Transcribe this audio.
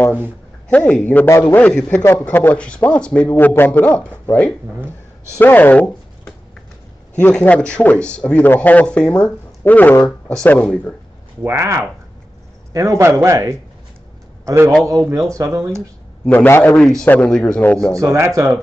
Hey, you know, by the way, if you pick up a couple extra spots, maybe we'll bump it up, right? Mm-hmm. So he can have a choice of either a Hall of Famer or a Southern Leaguer. Wow. And oh, by the way, are they all Old Mill Southern Leaguers? No, not every Southern Leaguer is an Old Mill. So that's a